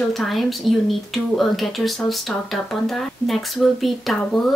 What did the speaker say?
Times, you need to get yourself stocked up on that. Next will be towel.